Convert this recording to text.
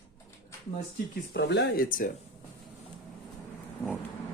Настільки справляється. От.